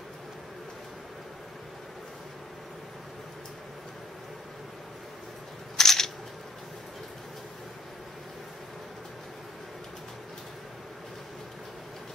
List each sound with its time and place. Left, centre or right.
5.8 s single-lens reflex camera: centre